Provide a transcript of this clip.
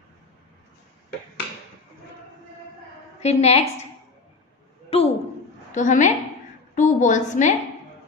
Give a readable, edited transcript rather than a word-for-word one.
फिर नेक्स्ट 2, तो हमें 2 बॉल्स में।